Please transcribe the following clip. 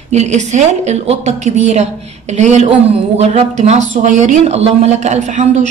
للإسهال القطة الكبيرة اللي هي الأم، وجربت مع الصغيرين، اللهم لك ألف حمد.